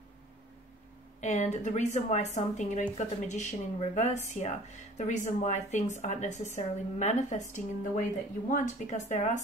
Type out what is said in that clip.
And the reason why something, you know, you've got the Magician in reverse here, the reason why things aren't necessarily manifesting in the way that you want, because there are